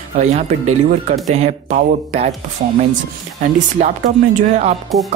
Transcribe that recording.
यहाँ पे डिलीवर करते हैं power pack performance. And इस लैपटॉप में जो है आपको